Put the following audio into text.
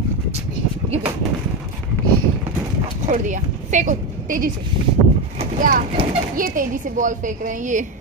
ये छोड़ दिया, फेंको तेजी से। क्या ये तेजी से बॉल फेंक रहे हैं ये।